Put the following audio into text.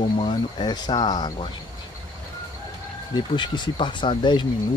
Tomando essa água, gente. Depois que se passar 10 minutos.